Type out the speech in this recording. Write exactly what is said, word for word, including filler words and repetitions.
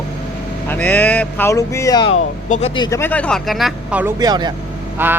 อันนี้เพลาลูกเบี้ยว ปกติจะไม่ค่อยถอดกันนะเพลาลูกเบี้ยวเนี่ยอ่า